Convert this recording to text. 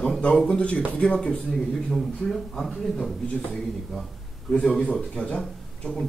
나올 건도식이 두 개밖에 없으니까 이렇게 놓으면 풀려? 안 풀린다고. 미지수 세 개니까. 그래서 여기서 어떻게 하자? 조금.